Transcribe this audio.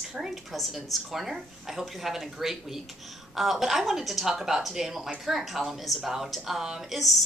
Current President's Corner. I hope you're having a great week. What I wanted to talk about today and what my current column is about is